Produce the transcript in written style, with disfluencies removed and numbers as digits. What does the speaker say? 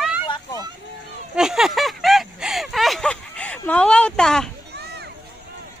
Ako. Mawaw ta.